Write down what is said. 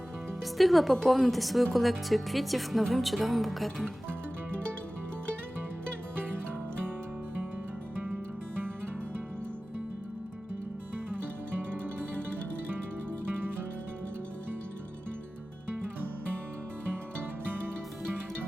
Встигла поповнити свою колекцію квітів новим чудовим букетом.